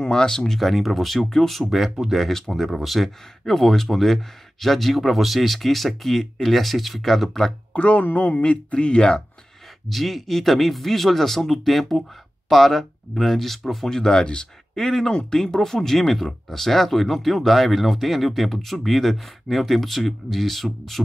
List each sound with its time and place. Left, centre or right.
0.0 s speech: centre
0.5 s speech: centre
1.6 s speech: centre
2.1 s speech: centre
7.7 s speech: left
9.8 s speech: centre
14.8 s speech: centre